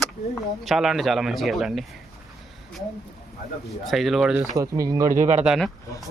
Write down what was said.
చాలా అంటే చాలా మంచి గేదెలు అండి. సైజులు కూడా చూసుకోవచ్చు. మీకు ఇంకోటి చూపెడతాను.